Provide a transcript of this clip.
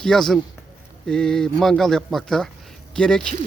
Yazın mangal yapmakta, gerek.